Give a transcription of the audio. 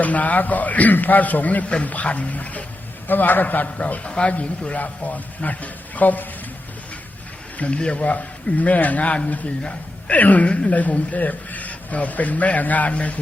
นาก็พระสงฆ์นี่เป็นพัน พระมหากษัตริย์ก็ฟ้าหญิงจุฬาภรณ์นั่นครบ นั่นเรียกว่าแม่งานจริงๆนะ ในกรุงเทพ เราเป็นแม่งานใน